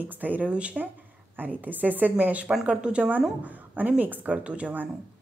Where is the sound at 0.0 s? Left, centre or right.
Right.